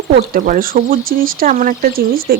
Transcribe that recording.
পড়তে পারে। সবুজ জিনিসটা এমন একটা জিনিস।